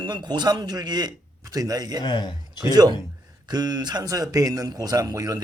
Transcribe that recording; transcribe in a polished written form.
건 고삼 줄기에 붙어 있나 이게? 네, 그죠? 그 산소 옆에 있는 고삼 뭐 이런.